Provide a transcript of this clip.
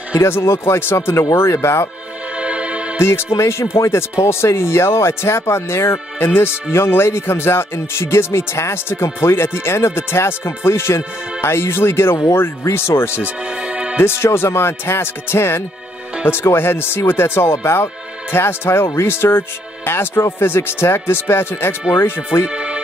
He doesn't look like something to worry about. The exclamation point that's pulsating yellow, I tap on there, and this young lady comes out and she gives me tasks to complete. At the end of the task completion, I usually get awarded resources. This shows I'm on task 10. Let's go ahead and see what that's all about. Task title, Research, Astrophysics Tech, Dispatch and Exploration Fleet.